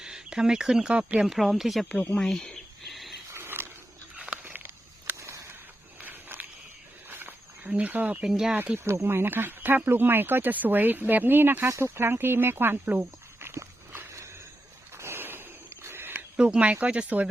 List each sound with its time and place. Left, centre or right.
0.0 s speech: centre
2.1 s a sound: centre
3.3 s mechanisms: right
4.2 s a sound: right
5.1 s a sound: right
6.0 s walk: right
7.7 s speech: right
8.2 s speech: centre
8.8 s speech: right
12.8 s speech: right
14.9 s a sound: right
16.4 s speech: centre